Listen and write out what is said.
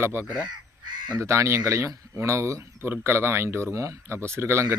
பார்க்குற அந்த தானியங்களையும் உணவு பொருட்களை தான் வாங்கிட்டு வருவோம். அப்போ சிறுகிழங்கு.